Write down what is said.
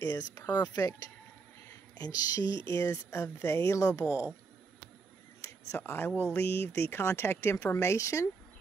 Is perfect, and she is available. So I will leave the contact information.